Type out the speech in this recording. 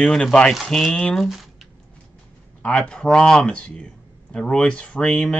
Doing it by team. I promise you that Royce Freeman.